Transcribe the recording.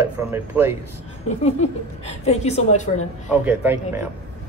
For me, please. Thank you so much, Vernon. Okay, thank you, ma'am.